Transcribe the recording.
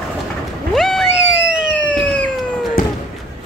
Woo!